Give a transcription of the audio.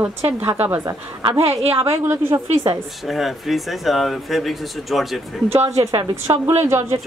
হচ্ছে ঢাকা বাজার। আর ভাই, এই আবায়াগুলো কি সব ফ্রি সাইজ? হ্যাঁ, ফ্রি সাইজ। আর ফেব্রিক্স হচ্ছে georgette fabric. Georgette fabric, সবগুলোই জর্জেট।